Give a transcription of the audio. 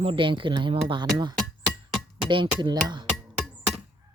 มดแดงขึ้นแล้ว เห็นบ่ หวานบ่ แดงขึ้นแล้ว